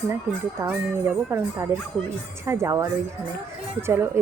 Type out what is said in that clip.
না, কিন্তু তাও নিয়ে যাব, কারণ তাদের খুব ইচ্ছা যাওয়ার ওইখানে। তো চলো।